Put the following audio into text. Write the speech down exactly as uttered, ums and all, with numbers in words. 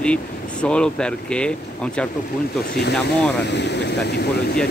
Solo perché a un certo punto si innamorano di questa tipologia.